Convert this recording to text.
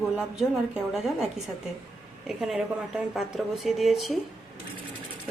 গোলাপ জল আর কেওড়া জল একই সাথে। এখানে এরকম একটা আমি পাত্র বসিয়ে দিয়েছি।